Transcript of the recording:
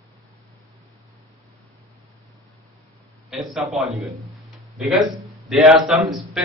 It's a polygon because there are some